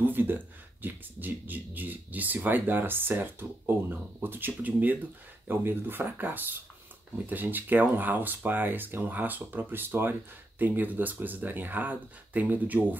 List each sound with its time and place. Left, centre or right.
0.0 s speech: right